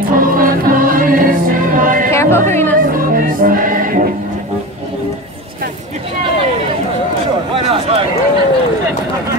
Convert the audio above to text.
Careful, Karina. Sure, why not?